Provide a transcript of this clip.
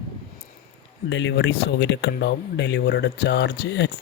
Delivery സൗകര്യമൊക്കെ ഉണ്ടാവും. ഡെലിവറിയുടെ ചാർജ്.